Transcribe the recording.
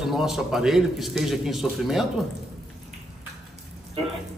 Do nosso aparelho que esteja aqui em sofrimento?